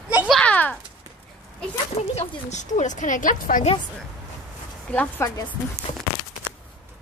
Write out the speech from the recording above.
Wow! Ich setze mich nicht auf diesen Stuhl, das kann er glatt vergessen. Glatt vergessen.